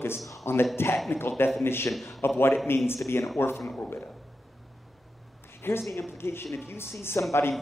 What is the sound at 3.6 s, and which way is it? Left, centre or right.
Speech, centre.